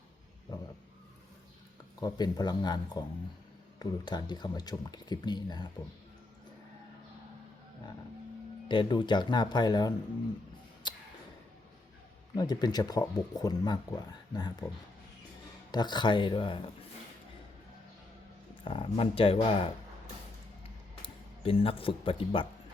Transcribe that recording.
ก็เป็นพลังงานของทุกท่านที่เข้ามาชมคลิปนี้นะครับผม แต่ดูจากหน้าไพ่แล้ว น่าจะเป็นเฉพาะบุคคลมากกว่านะครับผม ถ้าใครว่า มั่นใจว่า เป็นนักฝึกปฏิบัติ